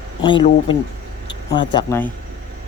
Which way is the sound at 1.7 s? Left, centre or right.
Centre.